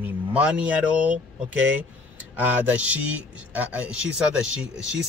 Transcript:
money at all, okay? That she said that she